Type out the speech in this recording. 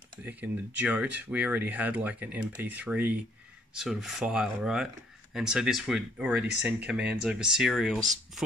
Back in the Jote, we already had like an MP3 sort of file, right? And so this would already send commands over serials.